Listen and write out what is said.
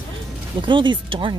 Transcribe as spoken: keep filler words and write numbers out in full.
Look at all these darn